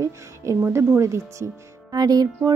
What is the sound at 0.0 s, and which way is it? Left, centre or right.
Speech, right.